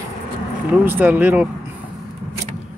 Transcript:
Lose that little.